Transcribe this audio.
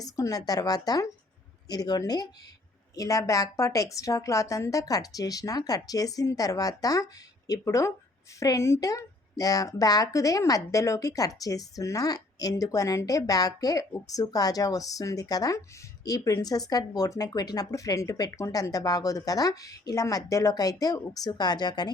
చేసుకున్న తర్వాత ఇదిగోండి, ఇలా back part extra cloth అంతా కట్ చేసిన. కట్ చేసిన తర్వాత ఇప్పుడు ఫ్రంట్ బ్యాక్దే మధ్యలోకి కట్ చేస్తున్నా. ఎందుకు అనంటే బ్యాకే ఉక్సు కాజా వస్తుంది కదా. ఈ princess cut boat neck పెట్టినప్పుడు ఫ్రంట్ పెట్టుకుంటే అంత బాగోదు కదా. ఇలా మధ్యలోకి అయితే ఉక్సు కాజా కానీ.